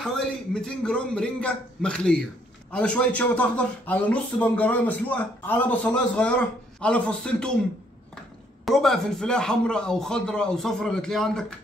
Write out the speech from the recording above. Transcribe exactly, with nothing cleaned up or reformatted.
حوالي مئتين جرام رنجه مخليه، على شوية شبت أخضر، على نص بنجرايه مسلوقة، على بصلايه صغيرة، على فصين توم، ربع فلفلايه حمراء أو خضراء أو صفراء اللي تلاقيها عندك.